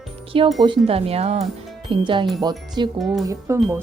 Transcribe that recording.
키워보신다면 굉장히 멋지고 예쁜 모습.